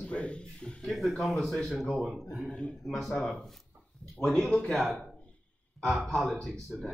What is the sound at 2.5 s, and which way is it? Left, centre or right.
Speech, centre.